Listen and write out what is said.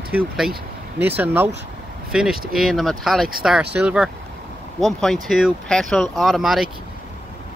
2 plate Nissan Note, finished in the metallic star silver, 1.2 petrol automatic.